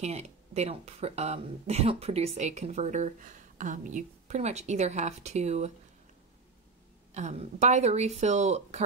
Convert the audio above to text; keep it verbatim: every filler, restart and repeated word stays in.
Can't, they don't, um, they don't produce a converter. Um, you pretty much either have to um, buy the refill